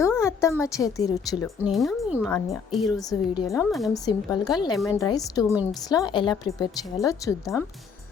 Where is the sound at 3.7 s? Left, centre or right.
Centre.